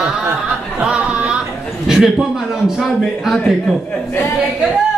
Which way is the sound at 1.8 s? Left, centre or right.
Centre.